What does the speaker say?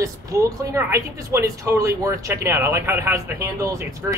Pool cleaner. I think this one is totally worth checking out. I like how it has the handles. It's very